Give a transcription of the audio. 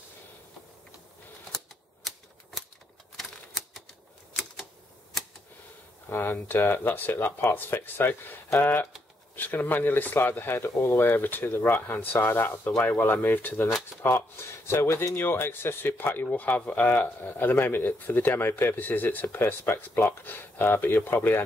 And that's it, that part's fixed. So just going to manually slide the head all the way over to the right hand side out of the way while I move to the next part. So within your accessory pack you will have, at the moment for the demo purposes, it's a Perspex block, but you'll probably end